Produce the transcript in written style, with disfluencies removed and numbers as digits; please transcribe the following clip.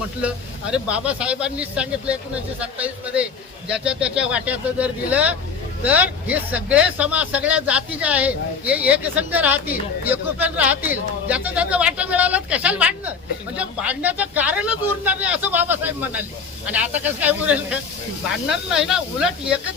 म्हटलं, अरे बाबासाहेबांनीच सांगितलं 1927मध्ये, ज्याच्या त्याच्या वाट्याचं जर दिलं तर हे सगळे समाज, सगळ्या जाती ज्या आहेत हे एकसंघ राहतील, एकोप्यान राहतील. ज्याचं त्याचं वाटा मिळालं तर कशाला भांडणं? म्हणजे भांडण्याचं कारणच उरणार नाही असं बाबासाहेब म्हणाले. आणि आता कसं काय उरेल का? भांडणार नाही ना, उलट एकच.